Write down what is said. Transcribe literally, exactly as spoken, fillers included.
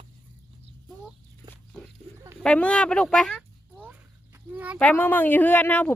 ไปเมื่อไปลูกไป ไปเมื่อเมืองอยู่เฮือนเฮาผู้